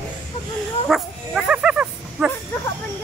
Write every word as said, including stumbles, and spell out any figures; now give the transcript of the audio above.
Ruff, ruff, ruff, ruff, ruff.